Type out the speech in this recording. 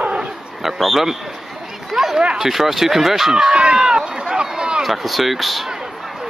No problem. 2 tries, 2 conversions. Tackle Sooks.